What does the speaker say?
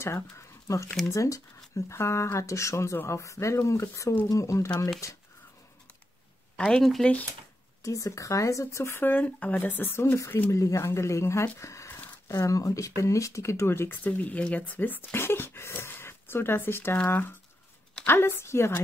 Noch drin sind. Ein paar hatte ich schon so auf Vellum gezogen, um damit eigentlich diese Kreise zu füllen. Aber das ist so eine friemelige Angelegenheit. Und ich bin nicht die geduldigste, wie ihr jetzt wisst. So dass ich da alles hier rein.